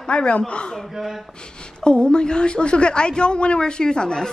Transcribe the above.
My room. So good. Oh my gosh, it looks so good. I don't want to wear shoes on this.